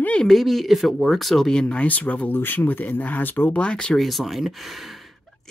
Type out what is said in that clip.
Hey, maybe if it works, it'll be a nice revolution within the Hasbro Black Series line.